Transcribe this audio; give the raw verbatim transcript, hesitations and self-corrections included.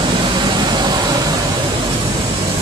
(no speech)